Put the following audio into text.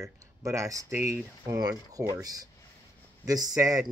But I stayed on course. The sadness.